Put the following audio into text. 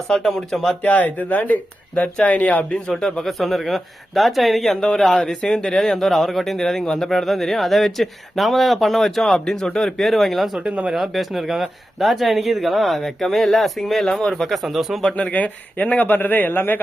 அசால்ட்டா முடிச்சோம் பாத்தியா, இது தாண்டி தாட்சாயணி அப்படின்னு சொல்லிட்டு ஒரு பக்கம் சொன்னிருக்காங்க. தாட்சாயணிக்கு எந்த ஒரு விஷயமும் தெரியாது, எந்த ஒரு அவர்கோட்டையும் தெரியாது, இங்க வந்த பின்னாடி தான் தெரியும். அதை வச்சு நாம தான் இதை பண்ண வச்சோம் அப்படின்னு சொல்லிட்டு ஒரு பேர் வாங்கலாம்னு சொல்லிட்டு இந்த மாதிரி எல்லாம் பேசினு இருக்காங்க. தாட்சாயணிக்கு இதுக்கெல்லாம் வெக்கமே இல்லை, அசிங்கமே இல்லாம ஒரு பக்கம் சந்தோஷமும் பட்டுன்னு இருக்காங்க. என்னங்க பண்றது, எல்லாமே.